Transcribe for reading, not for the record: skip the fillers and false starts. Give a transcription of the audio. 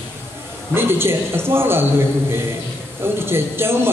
နှစ်တစ်ချက် အသွားအလာလွယ်ကူတယ်။ သုံးတစ်ချက် ကျောင်းမ